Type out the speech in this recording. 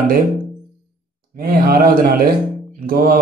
ஆண்டு மே 6வது நாள் கோவா.